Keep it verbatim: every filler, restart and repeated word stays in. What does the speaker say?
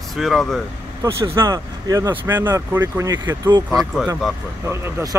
Svi rade. To se zna jedna smena koliko njih je tu, koliko tam, Tako je, tako je, tako je. da.